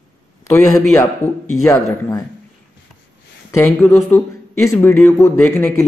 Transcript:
तो यह भी आपको याद रखना है। Thank you दोस्तों इस वीडियो को देखने के लिए।